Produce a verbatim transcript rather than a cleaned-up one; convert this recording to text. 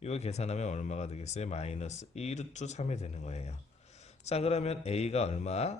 이거 계산하면 얼마가 되겠어요? 마이너스 이 루트 삼이 되는 거예요. 자, 그러면 a가 얼마?